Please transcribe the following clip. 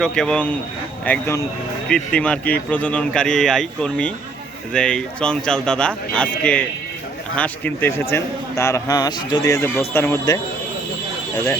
এবং একজন কৃত্রিম আর কি প্রজননকারী এআই কর্মী যে এই চঞ্চল দাদা আজকে হাঁস কিনতে এসেছেন। তার হাঁস যদি এই যে বস্তার মধ্যে এই যে।